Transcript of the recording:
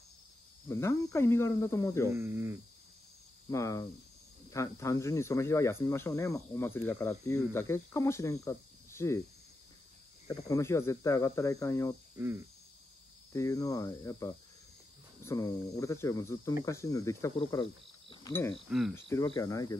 なんか意味があるんだと思うよ。まあ単純にその日は休みましょうね、まあ、お祭りだからっていうだけかもしれんかし、やっぱこの日は絶対上がったらいかんよっていうのはやっぱその俺たちはもうずっと昔のできた頃からね、知ってるわけはないけど。